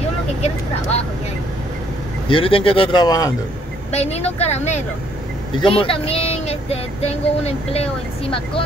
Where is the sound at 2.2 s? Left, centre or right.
Left.